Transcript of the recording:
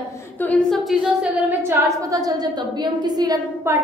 तो इन सब चीज़ों से अगर हमें चार्ज पता चल जाए तब भी हम किसी।